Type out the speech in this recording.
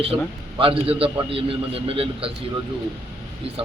Bharatiya Janata party 8 మంది ఎమ్మెల్యేలు కలిసి ఈరోజు ఈ